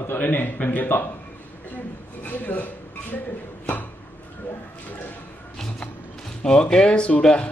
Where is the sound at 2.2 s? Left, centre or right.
Left.